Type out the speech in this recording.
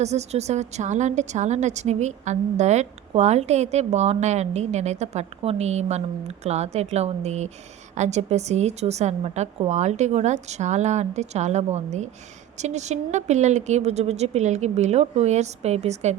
Dresses చూసాక చాలా అంటే చాలా నచ్చినవి. And that quality అయితే బాగున్నాయండి. నేనైతే పట్టుకొని మనం క్లాత్ ఎట్లా ఉంది అని చెప్పేసి చూసాను అనమాట. క్వాలిటీ కూడా చాలా అంటే చాలా బాగుంది. చిన్న చిన్న పిల్లలకి, బుజ్జి బుజ్జి పిల్లలకి, బిలో 2 ఇయర్స్ బేబీస్కి అయితే.